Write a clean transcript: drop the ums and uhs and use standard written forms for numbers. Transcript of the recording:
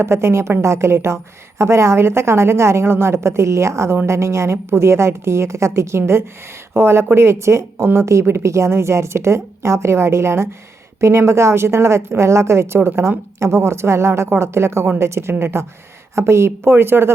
അടുപ്പത്ത് തന്നെയാണ് അപ്പം ഉണ്ടാക്കൽ കേട്ടോ. അപ്പോൾ രാവിലത്തെ കണലും കാര്യങ്ങളൊന്നും അടുപ്പത്തില്ല. അതുകൊണ്ട് തന്നെ ഞാൻ പുതിയതായിട്ട് തീയൊക്കെ കത്തിക്കുന്നുണ്ട്. ഓലക്കൊടി വെച്ച് ഒന്ന് തീ പിടിപ്പിക്കാമെന്ന് വിചാരിച്ചിട്ട് ആ പരിപാടിയിലാണ്. പിന്നെ നമുക്ക് ആവശ്യത്തിനുള്ള വെള്ളമൊക്കെ വെച്ച് കൊടുക്കണം. അപ്പോൾ കുറച്ച് വെള്ളം അവിടെ കുടത്തിലൊക്കെ കൊണ്ടുവച്ചിട്ടുണ്ട് കേട്ടോ. അപ്പോൾ ഇപ്പോൾ ഒഴിച്ചു കൊടുത്ത